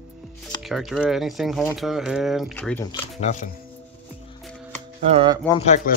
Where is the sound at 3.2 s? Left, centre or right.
Left.